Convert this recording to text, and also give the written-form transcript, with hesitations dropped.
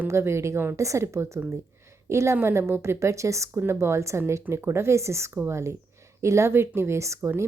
వేడిగా ఉంటే సరిపోతుంది. ఇలా మనము ప్రిపేర్ చేసుకున్న బాల్స్ అన్నిటిని కూడా వేసేసుకోవాలి. ఇలా వీటిని వేసుకొని.